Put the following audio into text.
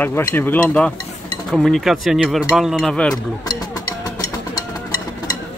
Tak właśnie wygląda komunikacja niewerbalna na werblu.